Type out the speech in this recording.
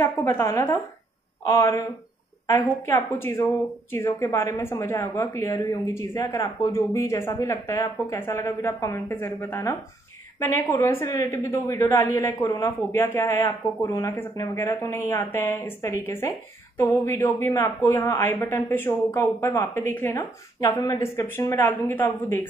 आपको बताना था और I hope कि आपको चीज़ों के बारे में समझ आया होगा, क्लियर हुई होंगी चीज़ें। अगर आपको जो भी जैसा भी लगता है, आपको कैसा लगा वीडियो, आप कमेंट पे ज़रूर बताना। मैंने कोरोना से रिलेटेड भी दो वीडियो डाली है, like corona phobia क्या है, आपको कोरोना के सपने वगैरह तो नहीं आते हैं इस तरीके से, तो वो वीडियो भी मैं आपको यहाँ आई बटन पे शो होगा ऊपर, वहाँ पे देख लेना, या फिर मैं डिस्क्रिप्शन में डाल दूँगी तो आप वो देख।